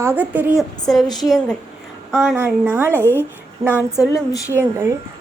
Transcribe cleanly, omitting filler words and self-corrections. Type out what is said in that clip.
தெரியும் சில விஷயங்கள். ஆனால் நாளை நான் சொல்லும் விஷயங்கள்.